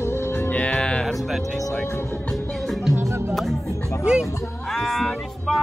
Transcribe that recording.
Yeah. That's what that tastes like. Bahama Bucks.